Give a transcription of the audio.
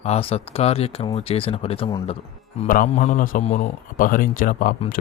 ఆ సత్కార్యక్రమము చేసిన ఫలితం ఉండదు. బ్రాహ్మణుల సొమ్మును అపహరించిన పాపం.